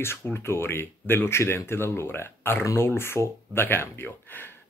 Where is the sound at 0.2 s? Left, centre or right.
Left.